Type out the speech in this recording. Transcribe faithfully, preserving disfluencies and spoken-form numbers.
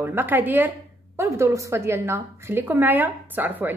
المقادير ونبداو الوصفة ديالنا، خليكم معايا تعرفوا عليها.